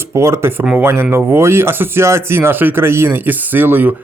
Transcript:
Спорту і формування нової асоціації нашої країни із силою.